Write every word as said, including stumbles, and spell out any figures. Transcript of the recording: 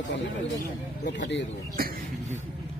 ପୁରା ଫାଟି ଯାଇଥିବ।